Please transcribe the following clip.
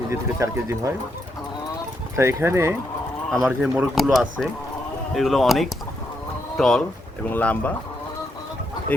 KG থেকে 4 KG হয়। তা এখানে আমার যে মোরগগুলো আছে এগুলো অনেক টল এবং লম্বা।